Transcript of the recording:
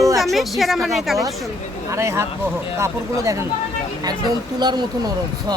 দামে সেরা মানের কালেকশন। 2.5 হাত বহর। কাপড়গুলো দেখেন, একদম তুলার মতো নরম।